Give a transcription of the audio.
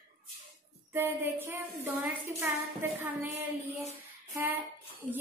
तो देखिए डोनट्स की बनाने तक हमने ये लिए है।